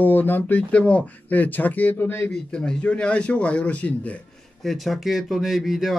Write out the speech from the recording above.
なんといっても、茶系とネイビーっていうのは非常に相性がよろしいんで、茶系とネイビーでは。